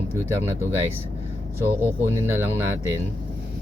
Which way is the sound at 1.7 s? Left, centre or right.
Centre.